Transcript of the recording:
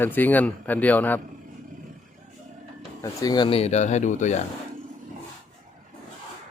ผ่นสีเงินแผ่นเดียวนะครับ แผ่นสีเงินนี่เดี๋ยวให้ดูตัวอย่าง